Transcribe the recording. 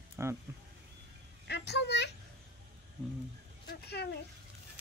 អត់ អាធំហ៎អត់ខាំទេ។